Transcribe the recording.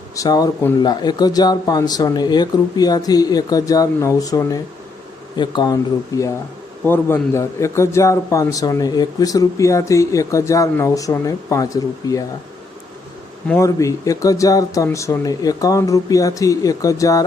સાવરકુંડલા 1501 રૂપિયાથી 1951 રૂપિયા. પોરબંદર 1521 રૂપિયાથી 1905 રૂપિયા. મોરબી 1351 રૂપિયાથી 1000.